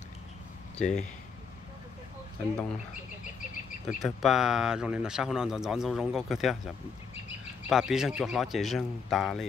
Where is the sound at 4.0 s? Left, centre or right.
Centre.